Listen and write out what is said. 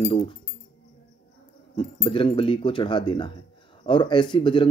सिंदूर बजरंगबली को चढ़ा देना है। और ऐसी बजरंग।